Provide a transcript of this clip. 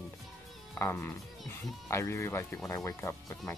I really like it when I wake up with my